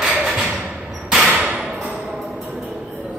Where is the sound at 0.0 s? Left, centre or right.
Centre.